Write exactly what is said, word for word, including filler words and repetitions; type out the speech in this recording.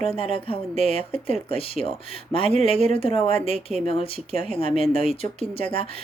나라 가운데에 흩을 것이요, 만일 내게로 돌아와 내 계명을 지켜 행하면 너희 쫓긴 자가